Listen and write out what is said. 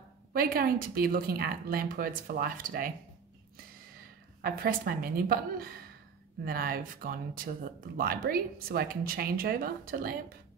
We're going to be looking at LAMP Words for Life today. I pressed my menu button and then I've gone into the library so I can change over to LAMP.